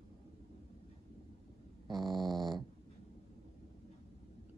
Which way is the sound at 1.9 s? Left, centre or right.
Centre.